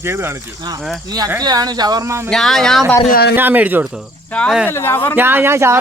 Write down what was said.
ചെയ്ത് കാണിച്ചു. നീ അക്ഷയാണ് ഷവർമ്മ. ഞാൻ പറഞ്ഞു, ഞാൻ മേടിച്ചു കൊടുത്തു. ഷവർമ്മ. ഞാൻ.